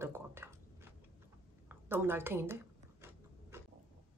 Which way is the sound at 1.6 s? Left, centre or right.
Centre.